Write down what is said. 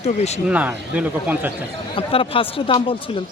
তো বেশি। না, 2,50,000 টাকা। আপনারা ফার্স্টে দাম বলছিলেন।